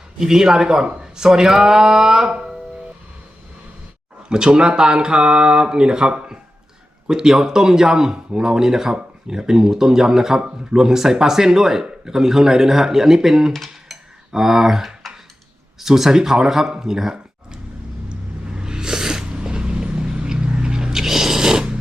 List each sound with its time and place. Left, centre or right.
0.2 s speech: centre
4.3 s speech: right
13.5 s cutlery: centre
13.9 s cutlery: centre
15.8 s speech: centre
16.7 s a sound: centre
19.4 s vehicle: right